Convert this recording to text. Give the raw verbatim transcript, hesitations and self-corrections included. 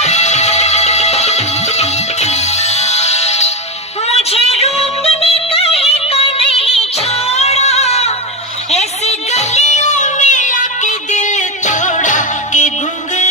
मुझे रूप ने कहीं का नहीं छोड़ा, ऐसी गलियों में लाके दिल तोड़ा के घुंघरू।